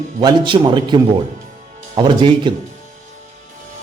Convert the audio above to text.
വലിച്ചു മറിക്കുമ്പോൾ അവർ ജയിക്കുന്നു.